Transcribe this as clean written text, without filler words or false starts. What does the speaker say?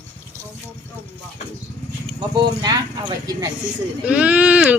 บ่บูมนะ เอาไว้กินนั่นซื่อๆ นี่